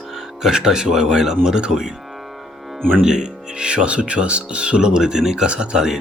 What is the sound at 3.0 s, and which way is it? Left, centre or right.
Speech, centre.